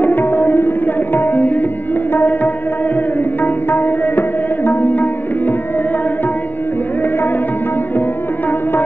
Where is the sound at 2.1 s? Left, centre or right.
Left.